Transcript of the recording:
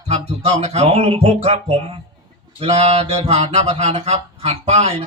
ทำถูกต้องนะครับ หนองลุมพุกครับผม เวลาเดินผ่านหน้าประธานนะครับ ผ่านป้ายนะ